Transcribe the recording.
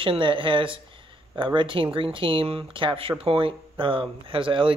That has red team, green team, capture point, has a LED.